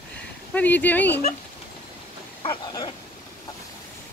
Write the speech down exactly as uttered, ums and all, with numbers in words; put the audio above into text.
What are you doing?